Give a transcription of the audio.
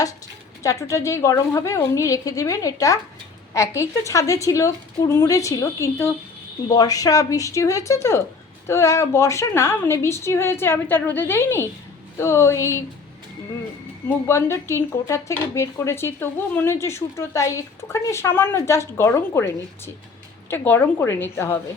Just চাটুটা যেই গরম হবে অমনি রেখে দেবেন। এটা একেই তো ছাদে ছিল, কুড়মুড়ে ছিল, কিন্তু বর্ষা বৃষ্টি হয়েছে তো বর্ষা না মানে বৃষ্টি হয়েছে, আমি তার রোদে দেইনি। তো এই মুখবন্ধ টিন কোটার থেকে বের করেছি, তবুও মনে হচ্ছে শুটো, তাই একটুখানি সামান্য জাস্ট গরম করে নিচ্ছি। এটা গরম করে নিতে হবে।